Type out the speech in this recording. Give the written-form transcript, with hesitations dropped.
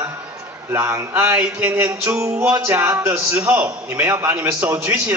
让爱天天住我家的时候，你们要把你们手举起来。